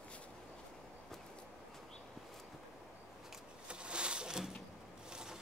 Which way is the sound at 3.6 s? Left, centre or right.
Centre.